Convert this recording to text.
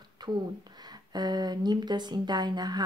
tun. Nimm das in deine Hand.